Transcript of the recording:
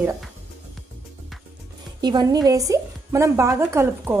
ఇవన్నీ వేసి మనం బాగా కలుపుకోవాలి.